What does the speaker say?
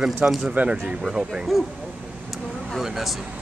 Him tons of energy, we're hoping. Really messy.